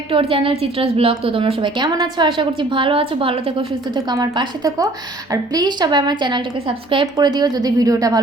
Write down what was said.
To our channel Chitra's blog. তো তোমরা সবাই কেমন আছো? আশা করছি ভালো আছো। ভালো থেকো, সুস্থ থেকো, আমার পাশে থেকো। আর প্লিজ সবাই আমার চ্যানেলটাকে সাবস্ক্রাইব করে দিও যদি ভিডিওটা ভালো।